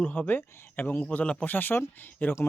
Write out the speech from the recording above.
হবে এবং উপজেলা প্রশাসন এরকম।